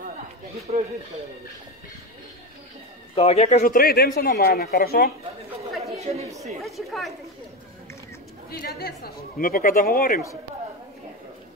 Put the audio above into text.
Так, я кажу три, дивимося на мене, хорошо? Зачекайте. Ми поки договоримося.